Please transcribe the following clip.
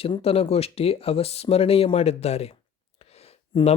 ಚಿಂತನಗೋಷ್ಠಿ ಅವಿಸ್ಮರಣೀಯ ಮಾಡಿದ್ದಾರೆ.